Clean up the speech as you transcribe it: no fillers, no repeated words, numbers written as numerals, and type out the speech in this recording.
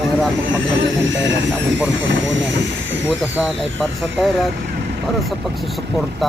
Mahirapang maglagay ng tie rod. Ang purpose po niyan, butasan ay para sa tie rod, para sa pagsusuporta.